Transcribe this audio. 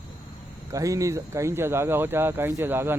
काहींच्या जागा होत्या, काहींच्या जागा.